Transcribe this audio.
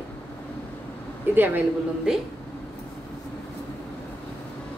ఇది అవైలబుల్ ఉంది.